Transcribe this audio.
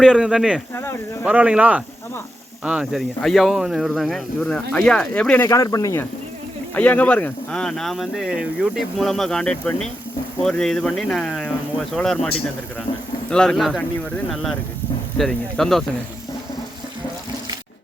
எப்படி இருக்குங்க தண்ணி? பரவாயில்லைங்களா? ஆ சரிங்க. ஐயாவும் இவர் தாங்க, இவர் தான். ஐயா எப்படி என்னை கான்டாக்ட் பண்ணீங்க? ஐயா எங்கே பாருங்க. நான் வந்து யூடியூப் மூலமாக கான்டாக்ட் பண்ணி போர் இது பண்ணி நான் சோலார் மாட்டி தந்திருக்கிறாங்க. நல்லா இருக்குங்களா? தண்ணி வருது, நல்லா இருக்கு. சரிங்க, சந்தோஷங்க.